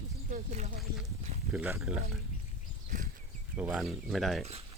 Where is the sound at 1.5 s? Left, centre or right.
Centre.